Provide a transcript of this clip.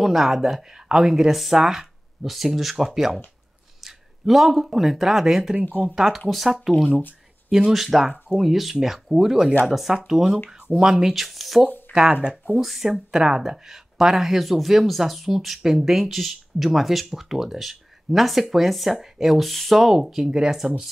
Nada ao ingressar no signo de Escorpião. Logo na entrada, entra em contato com Saturno e nos dá, com isso, Mercúrio, aliado a Saturno, uma mente focada, concentrada, para resolvermos assuntos pendentes de uma vez por todas. Na sequência, é o Sol que ingressa no